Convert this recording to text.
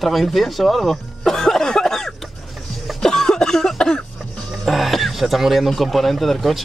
Trago incienso o algo. Ay, se está muriendo un componente del coche.